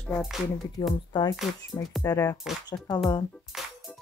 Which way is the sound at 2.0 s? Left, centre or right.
Left.